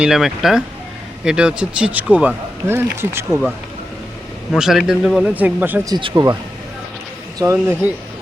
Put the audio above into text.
নিলাম একটা, এটা হচ্ছে চিচকোবা। হ্যাঁ, চিচকোবা মশারি টেন্টে বলে চেক ভাষায় চিচকোবা। চলেন দেখি।